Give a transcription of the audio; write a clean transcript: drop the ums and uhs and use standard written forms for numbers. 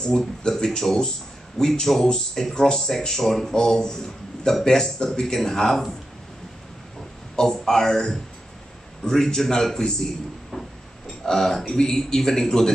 Food that we chose a cross-section of the best that we can have of our regional cuisine. We even included